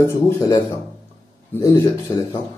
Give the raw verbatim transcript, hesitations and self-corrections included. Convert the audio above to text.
ثلاثة. من أين جاءت ثلاثة؟